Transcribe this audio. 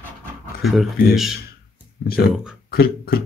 41. Mesela yok. 40.